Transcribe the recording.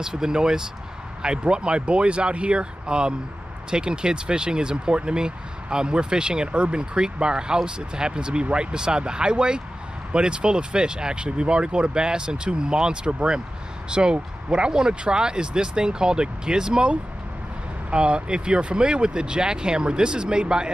For the noise, I brought my boys out here. Taking kids fishing is important to me. We're fishing in Urban Creek by our house. It happens to be right beside the highway, but it's full of fish, actually. We've already caught a bass and two monster brim. So what I want to try is this thing called a Gizmo. If you're familiar with the jackhammer, this is made by